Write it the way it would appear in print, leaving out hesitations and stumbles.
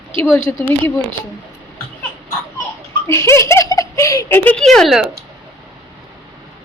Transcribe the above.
কি বলছো তুমি, কি বলছো? এটা কি হলো?